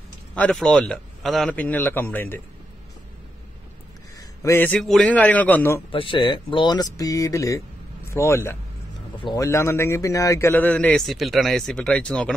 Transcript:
ആ ഒരു ഫ്ലോ ഇല്ല. അതാണ് പിന്നെയുള്ള കംപ്ലൈൻറ്റ്. അപ്പോൾ AC കൂളിങ്ങും കാര്യങ്ങളൊക്കെ വന്നു, പക്ഷേ ബ്ലോവിന്റെ സ്പീഡിൽ ഫ്ലോ ഇല്ല. അപ്പോൾ ഫ്ലോ ഇല്ലാന്നുണ്ടെങ്കിൽ പിന്നെ അയക്കല്ലത് ഇതിന്റെ AC ഫിൽറ്ററാണ്. AC filter അയച്ച് നോക്കണം.